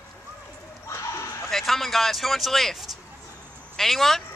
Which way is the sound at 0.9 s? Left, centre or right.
Left.